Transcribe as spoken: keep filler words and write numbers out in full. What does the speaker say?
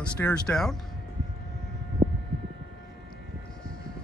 Stairs down.